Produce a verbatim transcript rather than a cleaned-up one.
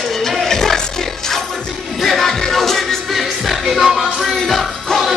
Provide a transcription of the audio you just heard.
Press kit, can I get a witness, bitch? Stepping on my green up, calling.